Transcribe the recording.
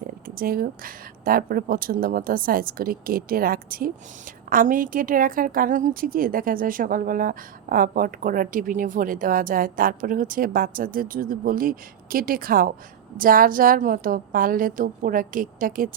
আর কি। যাই হোক, তারপরে পছন্দ মতো সাইজ করে কেটে রাখছি। আমি কেটে রাখার কারণ হচ্ছে কি, দেখা যায় সকালবেলা পট করা টিফিনে ভরে দেওয়া যায়। তারপরে হচ্ছে বাচ্চাদের যদি বলি কেটে খাও, যার যার মতো পারলে তো পুরা কেকটাকে।